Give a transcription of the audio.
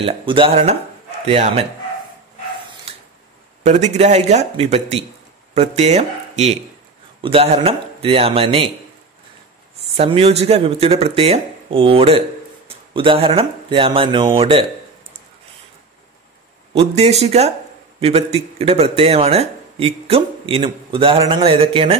ഉദാഹരണം രാമൻ. പ്രതിഗ്രാഹിക വിഭക്തി പ്രത്യയം എ. ഉദാഹരണം രാമനെ. സംയോജിക വിഭക്തിയുടെ പ്രത്യയം ഓട്. ഉദാഹരണം രാമനോട്. ഉദ്ദേശിക വിഭക്തിയുടെ പ്രത്യയമാണ് ഇക്കും ഇനും. ഉദാഹരണങ്ങൾ ഏതൊക്കെയാണ്?